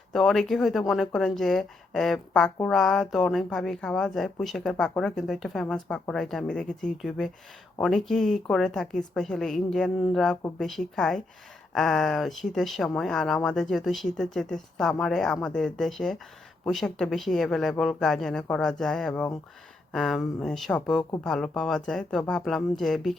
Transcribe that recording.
তো অনেকে হয়তো মনে করেন যে পাকোড়া তো অনেকভাবেই খাওয়া যায়, পুঁইশাকের পাকোড়া কিন্তু একটা ফেমাস পাকোড়া, এটা আমি দেখেছি ইউটিউবে অনেকেই করে থাকি, স্পেশালি ইন্ডিয়ানরা খুব বেশি খায় শীতের সময়। আর আমাদের যেহেতু শীতের চেয়ে সামারে আমাদের দেশে পুঁইশাকটা বেশি অ্যাভেলেবল, গার্ডেনে করা যায় এবং শপেও খুব ভালো পাওয়া যায়। তো ভাবলাম যে।